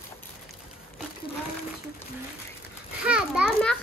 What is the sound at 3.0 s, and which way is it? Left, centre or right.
Children playing, centre.